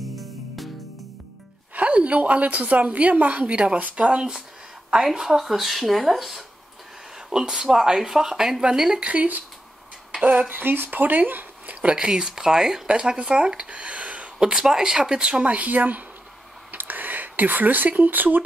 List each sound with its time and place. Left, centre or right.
0.0 s music: centre
1.8 s a woman's voice: right
5.4 s a woman's voice: centre
9.0 s a woman's voice: right
10.5 s speech: right
11.6 s a sound: right
12.1 s a woman's voice: centre; by 14.3 s right
14.4 s a woman's voice: centre
15.4 s a woman's voice: right